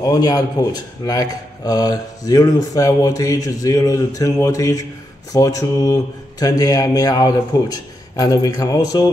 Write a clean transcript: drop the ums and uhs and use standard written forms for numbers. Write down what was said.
Only output like 0 to 5 voltage, 0 to 10 voltage, 4 to 20 mA output. And we can also